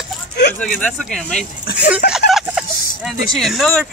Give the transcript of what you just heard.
That's looking amazing. And you see another.